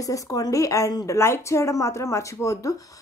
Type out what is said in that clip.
చేసేసుకోండి. And like చేయడం మాత్రం మర్చిపోవద్దు.